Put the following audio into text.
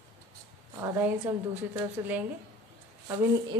आधा इंच हम दूसरी तरफ से लेंगे। अब इन